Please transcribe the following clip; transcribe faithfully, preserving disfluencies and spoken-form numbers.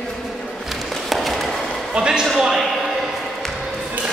Один червоний.